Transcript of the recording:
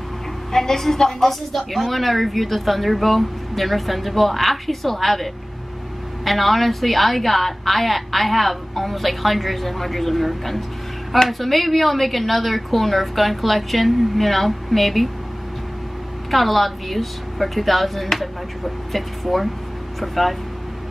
And this is the You know when I reviewed the Thunderbow, the Nerf Thunderbow, I actually still have it. And honestly, I have almost like hundreds and hundreds of Nerf guns. Alright, so maybe I'll make another cool Nerf gun collection, you know, maybe. Got a lot of views for 2,754, 45.